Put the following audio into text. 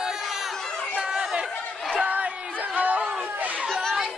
Dramatic dying. Oh, God.